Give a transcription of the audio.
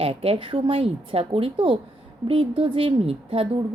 এক এক সময় ইচ্ছা করিত বৃদ্ধ যে মিথ্যা।